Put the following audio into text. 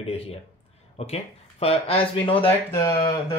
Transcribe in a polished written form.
Video here. Okay, as we know that the